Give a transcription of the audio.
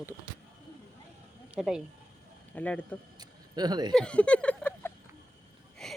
ചേട്ടായി എല്ലാം എടുത്തു. അതെ.